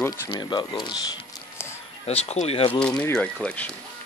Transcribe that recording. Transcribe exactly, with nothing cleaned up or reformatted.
Wrote to me about those. That's cool, you have a little meteorite collection.